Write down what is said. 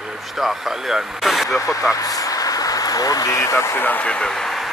და ახალი არ მინდა. ვიძახო ტაქსი. ოღონდ დიდი ტაქსი დამჭირდება.